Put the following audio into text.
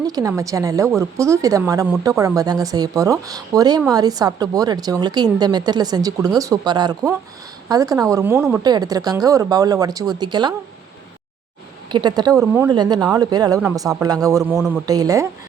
இன்றைக்கி நம்ம சேனலில் ஒரு புது விதமான முட்டை குழம்பு தாங்க செய்ய போகிறோம். ஒரே மாதிரி சாப்பிட்டு போர் அடித்தவங்களுக்கு இந்த மெத்தடில் செஞ்சு கொடுங்க, சூப்பராக இருக்கும். அதுக்கு நான் ஒரு 3 முட்டை எடுத்துருக்கேங்க. ஒரு பவுலில் உடச்சி ஊற்றிக்கலாம். கிட்டத்தட்ட ஒரு 3லேருந்து 4 பேர் அளவு நம்ம சாப்பிட்லாங்க ஒரு 3 முட்டையில்.